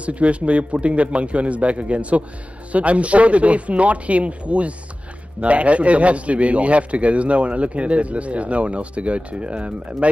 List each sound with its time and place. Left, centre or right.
0.0 s a man's voice: right